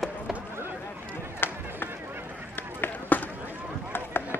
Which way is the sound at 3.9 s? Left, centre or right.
Left.